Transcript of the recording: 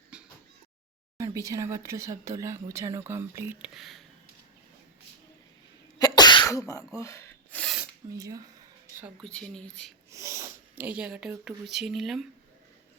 আমার বিছানাপত্র সব তোলা গুছানো কমপ্লিট। মা গো, সব গুছিয়ে নিয়েছি। এই জায়গাটাও একটু গুছিয়ে নিলাম।